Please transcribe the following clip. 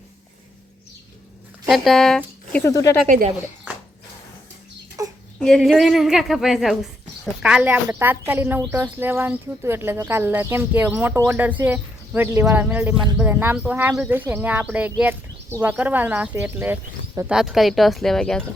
ટાટા કીધું તું, ટાટા કહી દે આપણે. એ લ્યો, એને કાકા પાસે આવું. તો કાલે આપણે તાત્કાલિક નવું ટસ લેવાનું થયું હતું, એટલે તો કાલે કેમ કે મોટો ઓર્ડર છે વડલીવાળા મેલડીમાં, બધા નામ તો સાંભળ્યું જ હશે, ત્યાં આપણે ગેટ ઊભા કરવાના હશે, એટલે તો તાત્કાલિક ટસ લેવા ગયા હતા.